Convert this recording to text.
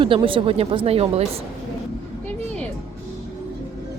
Ми сьогодні познайомились. Привіт!